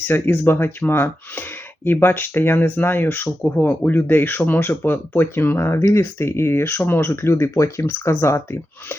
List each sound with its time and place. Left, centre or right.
0.0 s speech: left
5.1 s speech: left
7.2 s speech: left